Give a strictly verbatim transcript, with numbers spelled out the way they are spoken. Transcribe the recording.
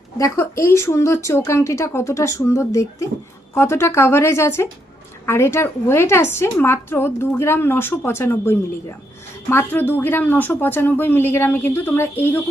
দেখো এই সুন্দর চোখ আংটিটা কতটা সুন্দর দেখতে, কতটা কাভারেজ আছে। আর এটার ওয়েট আসছে মাত্র দু গ্রাম নশো পঁচানব্বই মিলিগ্রাম। মাত্র দু গ্রাম নশো পঁচানব্বই মিলিগ্রামে কিন্তু তোমরা এইরকম।